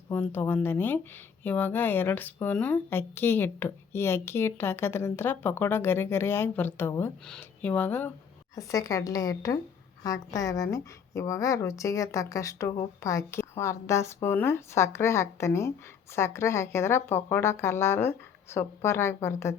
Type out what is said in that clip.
Spoon ತೊಗೊಂಡೇನಿ. ಇವಾಗ 2 spoon ಅಕ್ಕಿ ಹಿಟ್ಟು. ಈ ಅಕ್ಕಿ ಹಿಟ್ಟು ಹಾಕೋದ್ರಿಂದ ಪಕೋಡ ಗರಿ ಗರಿಯಾಗಿ ಬರ್ತವೆ. ಇವಾಗ ಹಸಿ ಕಡಲೆ ಹಿಟ್ಟು ಹಾಕ್ತಾ ಇದ್ದೀನಿ. ಇವಾಗ ರುಚಿಗೆ ತಕ್ಕಷ್ಟು ಉಪ್ಪು ಹಾಕಿ ಅರ್ಧ ಸ್ಪೂನು ಸಕ್ಕರೆ ಹಾಕ್ತೀನಿ. ಸಕ್ಕರೆ ಹಾಕಿದ್ರೆ ಪಕೋಡ ಕಲರು ಸೂಪರಾಗಿ ಬರ್ತೈತಿ.